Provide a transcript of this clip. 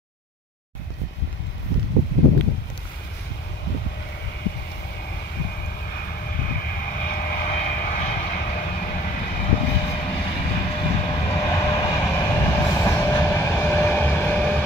(no speech)